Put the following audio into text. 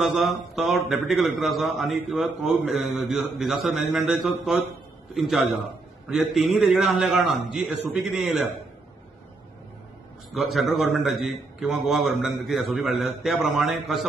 आसा तो deputy collector आसा आनी तो डिझास्टर मॅनेजमेंटाचो तो इन्चार्ज आहा. म्हणजे तिन्ही तेजे कडेन आसल्या कारणान जी SOP कितें येयल्या सेंट्रल गव्हर्मेंटाची किंवा गोवा गव्हर्मेंटान कितें SOP काडल्या त्या प्रमाणे कसो.